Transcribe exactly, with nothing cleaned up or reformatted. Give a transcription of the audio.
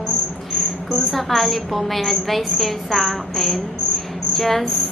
Kung sakali po may advice kayo sa akin, just